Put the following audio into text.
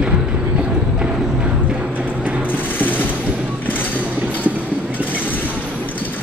(no speech)